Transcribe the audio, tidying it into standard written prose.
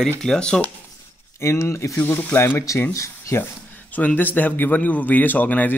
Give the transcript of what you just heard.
Very clear. So if you go to climate change here, so in this they have given you various organizations.